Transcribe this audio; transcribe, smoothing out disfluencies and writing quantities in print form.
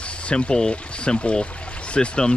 Simple, simple system.